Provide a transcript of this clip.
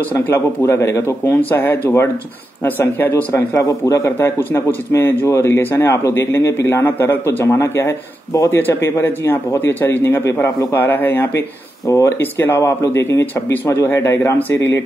श्रृंखला को पूरा करेगा। तो कौन सा है जो वर्ड संख्या जो श्रृंखला को पूरा करता है, कुछ ना कुछ इसमें जो रिलेशन है आप लोग देख लेंगे। पिघलाना तरल तो जमाना क्या है, बहुत ही अच्छा पेपर है जी हाँ, बहुत ही अच्छा रीजनिंग का पेपर आप लोग का आ रहा है यहाँ पे। और इसके अलावा आप लोग देखेंगे 26वां जो है डायग्राम से रिलेटेड।